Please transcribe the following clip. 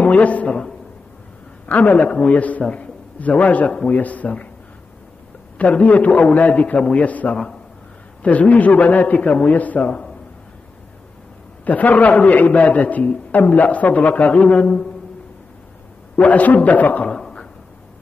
ميسرة، عملك ميسر، زواجك ميسر، تربية أولادك ميسرة، تزويج بناتك ميسرة. تفرغ لعبادتي أملأ صدرك غنى وأسد فقرك.